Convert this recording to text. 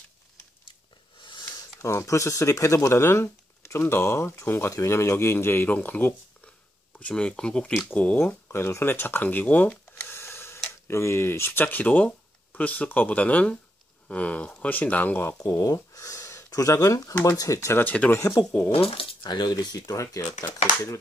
플스3 패드보다는 좀 더 좋은 것 같아요. 왜냐면 여기 이제 이런 굴곡 보시면 굴곡도 있고, 그래서 손에 착 감기고, 여기 십자키도 플스 거보다는 훨씬 나은 것 같고, 조작은 한번 제가 제대로 해보고 알려드릴 수 있도록 할게요. 딱 제대로.